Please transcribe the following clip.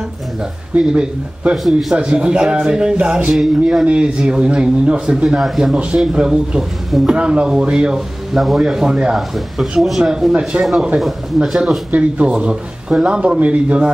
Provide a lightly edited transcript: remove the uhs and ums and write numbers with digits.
Esatto. Quindi beh, questo vi sta a significare che i milanesi o i nostri antenati hanno sempre avuto un gran lavorio con le acque. Un accenno spiritoso, quell'ambro meridionale.